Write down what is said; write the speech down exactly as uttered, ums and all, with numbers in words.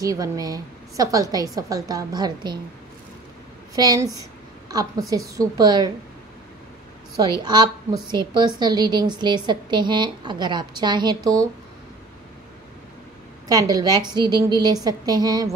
जीवन में सफलता ही सफलता भर दें। फ्रेंड्स, आप मुझसे सुपर सॉरी आप मुझसे पर्सनल रीडिंग्स ले सकते हैं अगर आप चाहें तो। Candle wax reading भी ले सकते हैं।